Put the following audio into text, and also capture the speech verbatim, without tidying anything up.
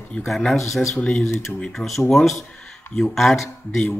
You can now successfully use it to withdraw. So once you add the